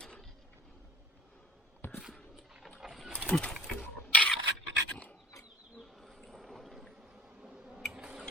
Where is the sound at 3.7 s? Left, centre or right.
Left.